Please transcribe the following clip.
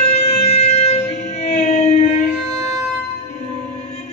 (no speech)